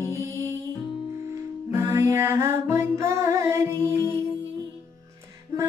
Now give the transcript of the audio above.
माया मनभरि।